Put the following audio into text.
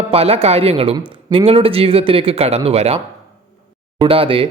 പല കാര്യങ്ങളും നിങ്ങളുടെ ജീവിതത്തിലേക്ക് കടന്നു വരാം. കൂടാതെ